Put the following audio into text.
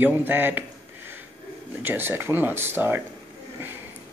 Beyond that, the genset will not start.